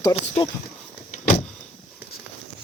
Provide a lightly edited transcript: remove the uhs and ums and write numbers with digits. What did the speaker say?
Старт-стоп.